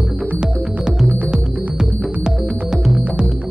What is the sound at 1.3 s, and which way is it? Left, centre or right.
Music, centre.